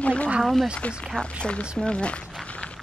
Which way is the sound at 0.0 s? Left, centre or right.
Left.